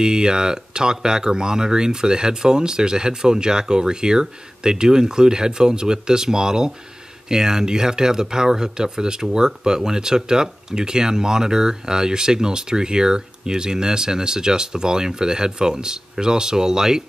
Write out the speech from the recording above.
The talkback or monitoring for the headphones. There's a headphone jack over here. They do include headphones with this model, and you have to have the power hooked up for this to work, but when it's hooked up, you can monitor your signals through here using this, and this adjusts the volume for the headphones. There's also a light.